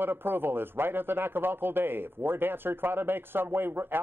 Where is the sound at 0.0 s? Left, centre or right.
Right.